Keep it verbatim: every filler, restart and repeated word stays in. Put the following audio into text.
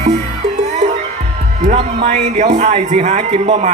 ลำไม่เดี๋ยวอายสิหากินบ่มา